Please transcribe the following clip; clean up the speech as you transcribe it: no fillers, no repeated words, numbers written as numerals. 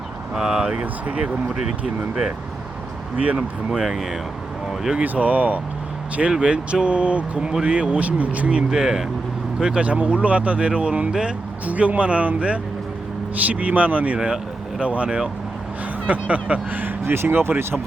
아, 이게 세 개 건물이 이렇게 있는데 위에는 배 모양이에요. 여기서 제일 왼쪽 건물이 56층인데 거기까지 한번 올라갔다 내려오는데 구경만 하는데 12만 원이라고 하네요. 이제 싱가포르이 참.